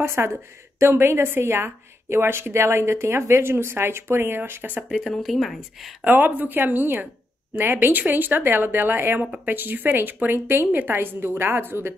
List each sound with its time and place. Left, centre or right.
0.0 s a woman's voice: right
4.8 s speech: centre
6.0 s speech: right